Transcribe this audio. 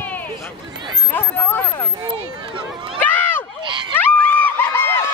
That was awesome. Go!